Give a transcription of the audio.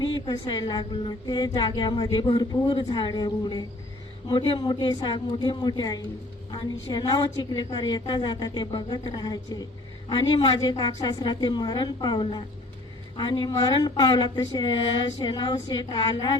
मी कसायला लागलो. ते जाग्यामध्ये भरपूर झाडे बुडे, मोठे मोठे साग, मोठे मोठे आई आणि शेणाव चिखलेकर येता जाता ते बघत राहायचे. आणि माझे काकसासरा ते मरण पावला आणि मरण पावला तर शेणाव शेठ आला.